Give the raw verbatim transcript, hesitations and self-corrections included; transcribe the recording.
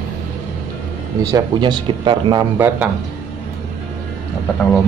Ini saya punya sekitar enam batang, enam batang.